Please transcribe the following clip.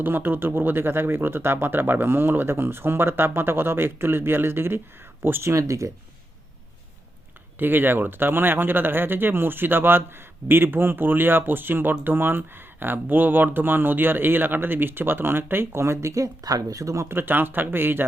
শুধুমাত্র উত্তর পূর্ব দিকে থাকবে, এগুলোতে তাপমাত্রা বাড়বে। মঙ্গলবার দেখুন, সোমবারের তাপমাত্রা কত হবে? 41-42 ডিগ্রি পশ্চিমের দিকে, ঠিক এই জায়গাগুলোতে। তার মানে এখন যেটা দেখা যাচ্ছে যে মুর্শিদাবাদ, বীরভূম, পুরুলিয়া, পশ্চিম বর্ধমান, পূর্ব বর্ধমান, নদিয়ার এই এলাকাটাতে বৃষ্টিপাত অনেকটাই কমের দিকে থাকবে, শুধুমাত্র চান্স থাকবে এই জায়গা।